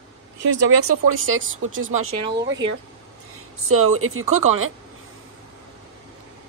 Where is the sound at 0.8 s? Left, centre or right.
Right.